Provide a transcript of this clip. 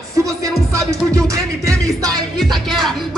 Se você não sabe porque o Treme Treme está em Itaquera.